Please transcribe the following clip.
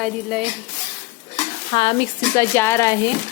काय दिलंय? हा मिक्सीचा जार आहे.